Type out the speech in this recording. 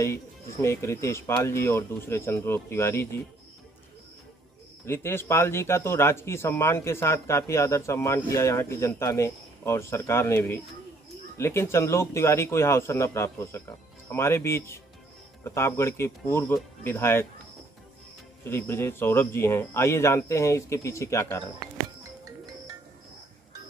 जिसमें एक रितेश पाल जी और दूसरे चंद्रलोक तिवारी जी। रितेश पाल जी का तो राजकीय सम्मान के साथ काफ़ी आदर सम्मान किया यहाँ की जनता ने और सरकार ने भी, लेकिन चंद्रलोक तिवारी को यह अवसर न प्राप्त हो सका। हमारे बीच प्रतापगढ़ के पूर्व विधायक श्री ब्रजेश सौरभ जी हैं। आइए जानते हैं इसके पीछे क्या कारण है।